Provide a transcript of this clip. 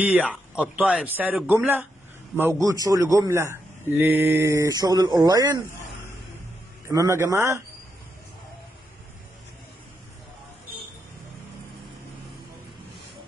بيع قطاعي بسعر الجملة، موجود شغل جملة لشغل الاونلاين. تمام يا جماعة.